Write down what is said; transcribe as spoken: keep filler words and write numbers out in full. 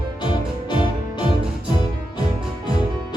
(no speech)